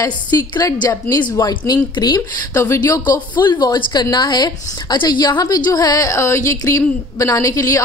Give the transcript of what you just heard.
Secret Japanese whitening cream. तो video को full watch करना है। अच्छा, यहाँ पे जो है ये क्रीम बनाने के लिए।